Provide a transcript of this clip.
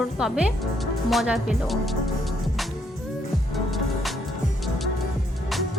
তবে মজা পেল।